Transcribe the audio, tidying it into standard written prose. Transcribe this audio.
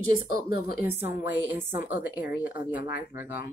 Just up level in some way in some other area of your life, Virgo.